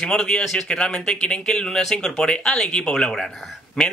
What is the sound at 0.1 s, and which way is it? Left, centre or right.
Speech, centre.